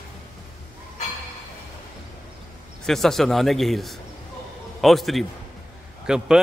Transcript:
Sensacional, né, guerreiros? Olha o estribo. Campana.